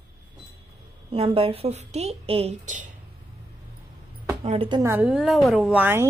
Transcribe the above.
Number 58. அடுத்து நல்ல ஒரு வைன்.